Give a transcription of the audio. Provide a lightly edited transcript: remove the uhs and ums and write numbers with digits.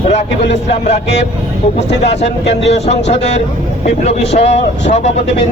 রাকিবুল ইসলাম রাকিব উপস্থিত আছেন, কেন্দ্রীয় সংসদের বিপ্লবী সভাপতি।